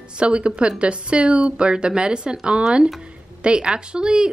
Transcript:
So we could put the soup or the medicine on. They actually